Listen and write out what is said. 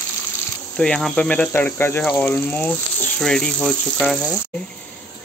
तो यहाँ पर मेरा तड़का जो है ऑलमोस्ट रेडी हो चुका है।